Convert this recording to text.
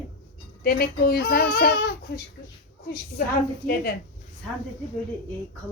Demek ki o yüzden sen kuş gibi hafifledin. Sen dedi böyle.